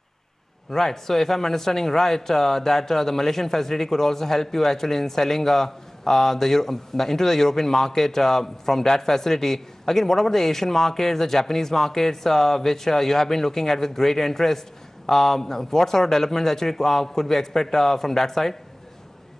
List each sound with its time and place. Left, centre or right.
0.7 s a man's voice: centre